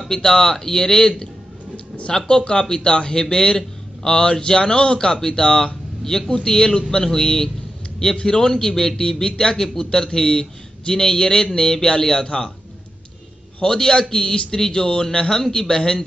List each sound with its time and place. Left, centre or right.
0.1 s speech: centre; by 3.2 s left
3.2 s a man's voice: centre
13.6 s speech: left
15.0 s a man's voice: centre